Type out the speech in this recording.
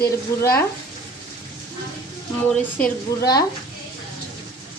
গুঁড়া, মরিচের গুঁড়া।